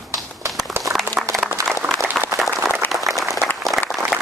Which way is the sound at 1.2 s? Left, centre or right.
Right.